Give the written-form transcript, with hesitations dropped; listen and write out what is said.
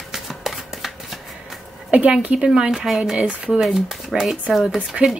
Again, keep in mind time is fluid, right? So this could